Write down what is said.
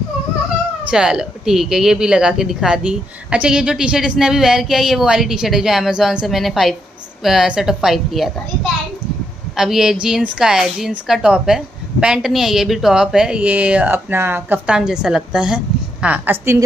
चलो ठीक है, ये भी लगा के दिखा दी। अच्छा, ये जो टी शर्ट इसने अभी वेयर किया है, ये वो वाली टी शर्ट है जो अमेज़न से मैंने 5 सेट ऑफ 5 लिया था। अब ये जीन्स का है, जीन्स का टॉप है, पैंट नहीं है, ये भी टॉप है। ये अपना कफ्तान जैसा लगता है। हाँ, आस्तीन।